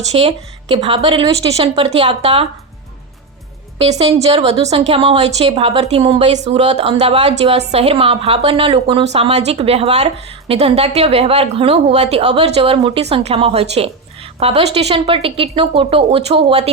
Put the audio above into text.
છે કે Bhabhar railway station પરથી આવતા પેસેન્જર વધુ સંખ્યામાં હોય છે. ભાભરથી મુંબઈ, સુરત, અમદાવાદ જેવા શહેરમાં ભાભરના લોકોનો સામાજિક વ્યવહાર અને ધંધાકીય વ્યવહાર ઘણો હોવાથી અવર જવર મોટી સંખ્યામાં હોય છે. ભાભર સ્ટેશન પર ટિકિટનો કોટો ઓછો હોવાથી.